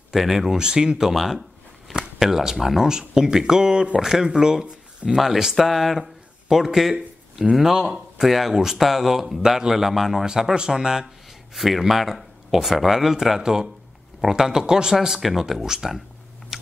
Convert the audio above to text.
Tener un síntoma en las manos, un picor, por ejemplo, un malestar, porque no te ha gustado darle la mano a esa persona, firmar o cerrar el trato, por lo tanto, cosas que no te gustan.